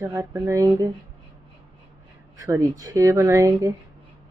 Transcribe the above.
4 बनाएंगे, सॉरी 6 बनाएंगे।